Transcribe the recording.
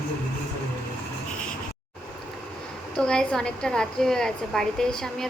তো গাইজ অনেকটা রাত্রি হয়ে গেছে, বাড়িতে এসে আমি আর